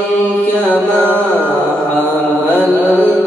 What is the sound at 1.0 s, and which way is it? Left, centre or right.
Music, right.